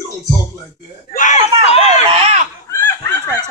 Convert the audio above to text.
You don't talk like that. Come on now.